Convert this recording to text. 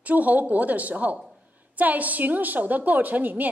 诸侯国的时候，在巡守的过程里面。